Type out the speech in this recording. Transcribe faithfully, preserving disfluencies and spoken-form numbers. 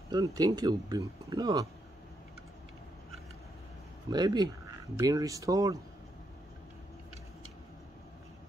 Don't think you've been, no. Maybe been restored.